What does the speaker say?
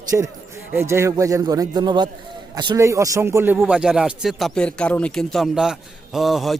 এই যাই হোক ভাইজানকে অনেক ধন্যবাদ। আসলে এই অসংখ্য লেবু বাজারে আসছে, তাপের কারণে কিন্তু আমরা হয়তো।